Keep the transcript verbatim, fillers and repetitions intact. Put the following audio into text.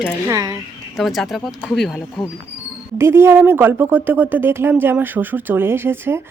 হ্যাঁ। তোমার যাত্রাপথ খুবই ভালো, খুবই। দিদি আর আমি গল্প করতে করতে দেখলাম যে আমার শ্বশুর চলে এসেছে।